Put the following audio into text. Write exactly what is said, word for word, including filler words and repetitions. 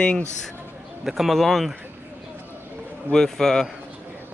Things that come along with uh,